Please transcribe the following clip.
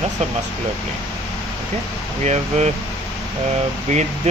the submuscular plane. Okay, we have bathed.